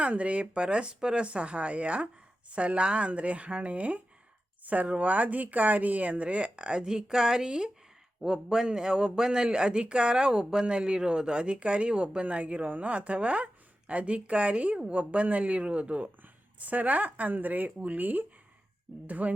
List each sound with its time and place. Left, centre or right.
0.0 s a man's voice: right